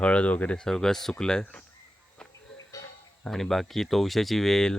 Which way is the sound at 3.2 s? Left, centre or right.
Centre.